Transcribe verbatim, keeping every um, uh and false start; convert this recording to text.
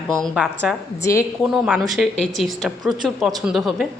এবং বাচ্চা, যে কোনো মানুষের এই চিপসটা প্রচুর পছন্দ হবে।